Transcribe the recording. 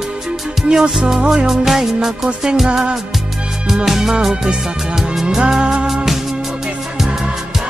Nyonso oyo ngai nakosenga, mama opesaka nga.